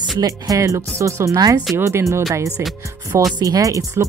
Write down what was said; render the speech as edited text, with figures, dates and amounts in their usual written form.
Hair looks so nice. You already know that it's a 4C hair. It looks